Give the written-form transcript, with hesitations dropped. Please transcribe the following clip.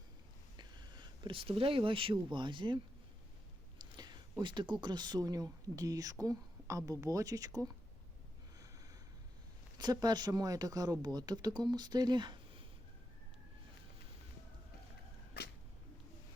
Представляю вашій увазі ось таку красуню діжку або бочечку. Це перша моя така робота в такому стилі.